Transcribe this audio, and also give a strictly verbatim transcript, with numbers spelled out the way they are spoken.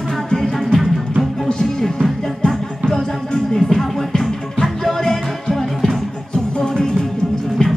대장탕, 동고시내 간장탕, 뼈장군의 사골탕, 관절에는 종아리탕, 속보리.